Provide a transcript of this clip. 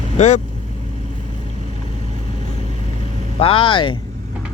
ฮึบ ไป